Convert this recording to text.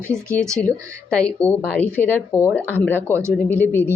Office গিয়েছিল, তাই ও বাড়ি ফেরার পর আমরা কজনে মিলে বেরিয়ে।